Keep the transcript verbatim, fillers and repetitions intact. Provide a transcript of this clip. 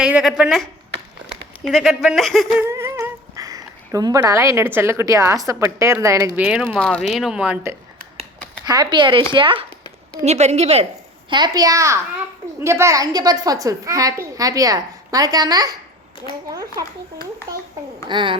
இதை கட் பண்ணு, இதை கட் பண்ணு. ரொம்ப நாளாக என்னோட செல்லக்குட்டியை ஆசைப்பட்டே இருந்தா, எனக்கு வேணுமா வேணுமான்ட்டு. ஹாப்பியா ரேஷியா? இங்கே பாரு, இங்கே பாரு. ஹாப்பியா? இங்கே பாரு, இங்கே பார்த்து ஃபாஸ்ட் சொல். ஹாப்பி, ஹாப்பியா? மறக்காம மறக்காம சப்ஸ்கிரைப் பண்ணி லைக் பண்ணுங்க. ஆ.